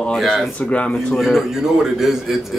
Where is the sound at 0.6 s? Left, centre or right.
Centre.